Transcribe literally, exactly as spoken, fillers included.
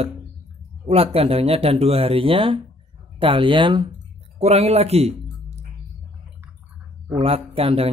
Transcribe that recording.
ulat kandangnya, dan dua harinya kalian kurangi lagi ulat kandangnya.